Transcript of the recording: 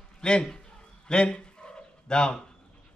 Lin! Lin! Down.